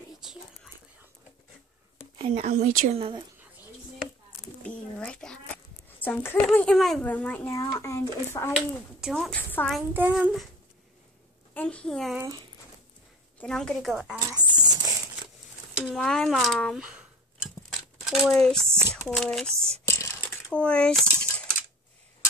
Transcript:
Meet you in my room. And I'll meet you in my room. Okay. Be right back. So I'm currently in my room right now, and if I don't find them in here, then I'm gonna go ask my mom. Horse, horse, horse.